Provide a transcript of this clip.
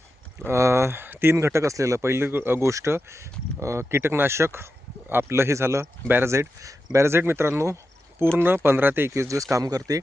तीन घटक असलेलं पहिली गोष्ट कीटकनाशक आपलं हे झालं बॅराझेट. बॅराझेट मित्रांनो पूर्ण 15 ते 21 दिवस काम करते.